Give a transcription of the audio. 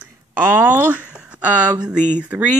All of the 3